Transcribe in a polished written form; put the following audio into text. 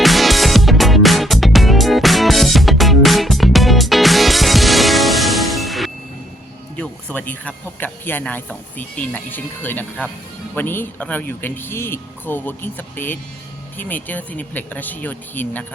อยู่สวัสดีครับ พบกับพี่อนาย2ซีตีนนะอีกเช่นเคยนะครับ วันนี้เราอยู่กันที่ Co-working Space ที่เมเจอร์ซีนีเพล็กซ์รัชโยธินนะครั